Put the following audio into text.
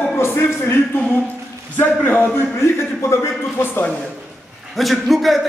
Попросив Сергій Тулуб взяти бригаду і приїхати і подавити тут восстання. Значить, ну каже,